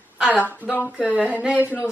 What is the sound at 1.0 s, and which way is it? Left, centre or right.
Speech, centre.